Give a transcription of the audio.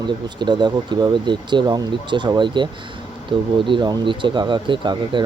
পুচকিটা দেখো কিভাবে দেখছে, রং দিচ্ছে সবাইকে। তো বৌদি রং দিচ্ছে কাকাকে, কাকাকে।